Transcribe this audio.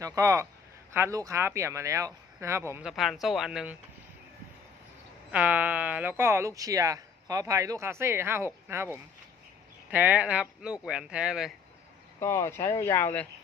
แล้วก็คลัตช์ลูกค้าเปลี่ยนมาแล้วนะครับผมสะพานโซ่อันนึง แล้วก็ลูกเชียร์ขออภัยลูกคาเซ่56นะครับผม แท้นะครับ ลูกแหวนแท้เลย ก็ใช้ยาวๆเลย